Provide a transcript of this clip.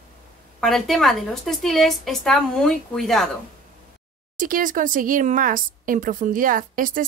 Para el tema de los textiles está muy cuidado. Si quieres conseguir más en profundidad este